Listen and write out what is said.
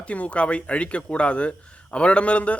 அதிமுகவை அழிக்கக்கூடாது, அவரிடமிருந்து